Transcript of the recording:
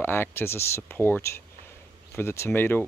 Act as a support for the tomato.